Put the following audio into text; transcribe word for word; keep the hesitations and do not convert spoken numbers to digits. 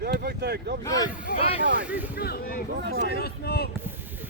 Graj, Wojtek, dobrze! Dawaj!